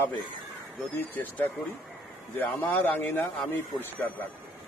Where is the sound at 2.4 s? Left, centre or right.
Left.